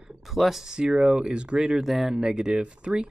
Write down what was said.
Plus 0 is greater than negative 3.